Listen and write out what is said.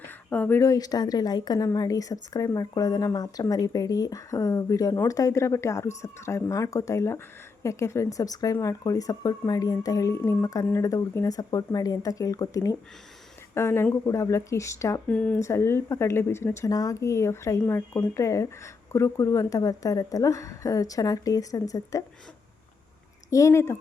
Video ಇಷ್ಟ ಆದರೆ ಲೈಕನ್ನು ಮಾಡಿ, ಸಬ್ಸ್ಕ್ರೈಬ್ ಮಾಡ್ಕೊಳ್ಳೋದನ್ನು ಮಾತ್ರ ಮರಿಬೇಡಿ. ವಿಡಿಯೋ ನೋಡ್ತಾ ಇದ್ದೀರಾ, ಬಟ್ ಯಾರೂ ಸಬ್ಸ್ಕ್ರೈಬ್ ಮಾಡ್ಕೋತಾ ಇಲ್ಲ. ಯಾಕೆ ಫ್ರೆಂಡ್ಸ್? ಸಬ್ಸ್ಕ್ರೈಬ್ ಮಾಡ್ಕೊಳ್ಳಿ, ಸಪೋರ್ಟ್ ಮಾಡಿ ಅಂತ ಹೇಳಿ, ನಿಮ್ಮ ಕನ್ನಡದ ಹುಡುಗಿನ ಸಪೋರ್ಟ್ ಮಾಡಿ ಅಂತ ಕೇಳ್ಕೊತೀನಿ. ನನಗೂ ಕೂಡ ಅವಲಕ್ಕಿ ಇಷ್ಟ. ಸ್ವಲ್ಪ ಕಡಲೆ ಬೀಜನ ಚೆನ್ನಾಗಿ ಫ್ರೈ ಮಾಡಿಕೊಂಡ್ರೆ ಕುರು ಕುರು ಅಂತ ಬರ್ತಾ ಇರುತ್ತಲ್ಲ, ಚೆನ್ನಾಗಿ ಟೇಸ್ಟ್ ಅನಿಸುತ್ತೆ. ಏನೇ.